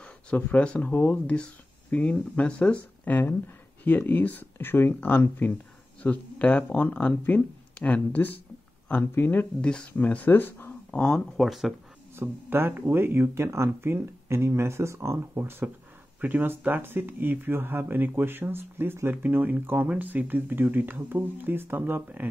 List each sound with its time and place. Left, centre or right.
0.0 s speech: centre
9.6 s speech: centre
10.9 s speech: centre
12.2 s speech: right
16.2 s speech: right